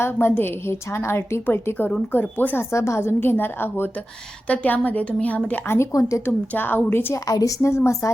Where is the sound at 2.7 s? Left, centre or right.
Left.